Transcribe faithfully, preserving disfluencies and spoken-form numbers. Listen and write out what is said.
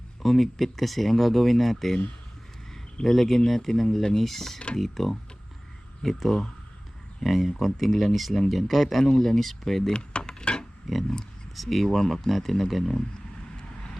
Humigpit kasi, ang gagawin natin, lalagyan natin ng langis dito. Ito. Yan, yan. Konting langis lang dyan. Kahit anong langis pwede. Yan, oh. Tapos i-warm up natin na ganun.